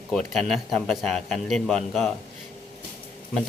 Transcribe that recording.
โกรธกันนะทำภาษากันเล่นบอลก็ มัน